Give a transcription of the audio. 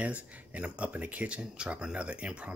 And I'm up in the kitchen dropping another impromptu.